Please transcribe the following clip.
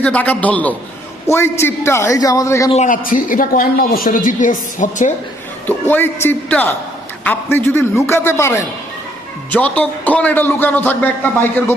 যে ডাকাত ধরলো, ওই চিপটা এই যে আমাদের এখানে লাগাচ্ছি, এটা কয়েন না অবশ্যই, এটা জিপিএস হচ্ছে। তো ওই চিপটা আপনি যদি লুকাতে পারেন, যতক্ষণ এটা লুকানো থাকবে একটা বাইকের।